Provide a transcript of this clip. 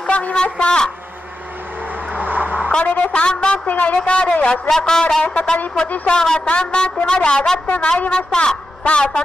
込みました。これで3番手が入れ替わる。吉田光来、再びポジションは3番手まで上がってまいりました。さあ、そ